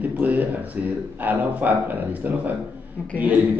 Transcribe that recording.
Puede acceder a la OFAC, a la lista de la OFAC, y verificar.